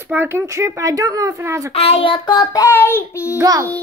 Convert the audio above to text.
Sparking Troop. I don't know if it has a Ayako baby. Go.